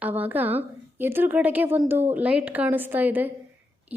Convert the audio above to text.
ಆವಾಗ ಎದುರುಗಡೆಗೆ ಒಂದು ಲೈಟ್ ಕಾಣಿಸ್ತಾ ಇದೆ.